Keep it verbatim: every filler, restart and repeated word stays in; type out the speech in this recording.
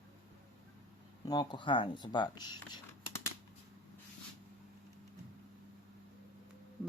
No kochani, zobaczcie.